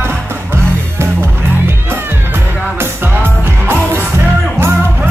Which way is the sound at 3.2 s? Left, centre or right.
Right.